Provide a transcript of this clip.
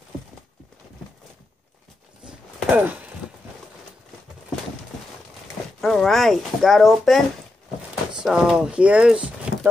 Alright, got open. So here's the